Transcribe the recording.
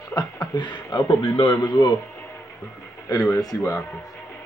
I probably know him as well. Anyway, let's see what happens.